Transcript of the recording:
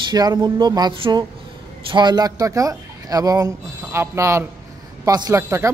Share মূল্য মাত্র 6 লাখ টাকা এবং আপনার 5 লাখ টাকা।